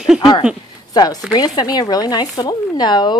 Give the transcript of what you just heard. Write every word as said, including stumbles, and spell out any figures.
All right. So Sabrina sent me a really nice little note.